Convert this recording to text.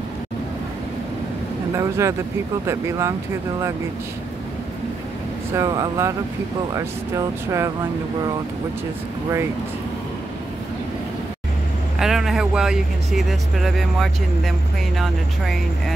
And those are the people that belong to the luggage. So a lot of people are still traveling the world, which is great. I don't know how well you can see this, but I've been watching them clean on the train.